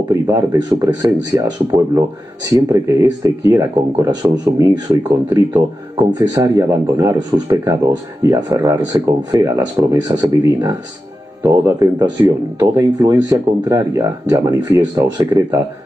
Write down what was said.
Privar de su presencia a su pueblo, siempre que éste quiera con corazón sumiso y contrito confesar y abandonar sus pecados y aferrarse con fe a las promesas divinas. Toda tentación, toda influencia contraria, ya manifiesta o secreta,